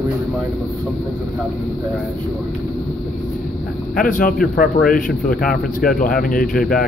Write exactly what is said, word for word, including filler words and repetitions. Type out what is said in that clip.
We remind them of some things that have happened in the past, for sure. How does it help your preparation for the conference schedule, having A J back?